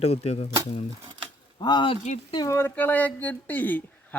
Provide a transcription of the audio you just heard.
കുത്തിയൊക്കെ. ആ കിട്ടി മക്കളെ, കിട്ടി.